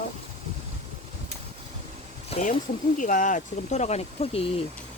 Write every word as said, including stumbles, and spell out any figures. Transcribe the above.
대형 선풍기가 지금 돌아가는 크기.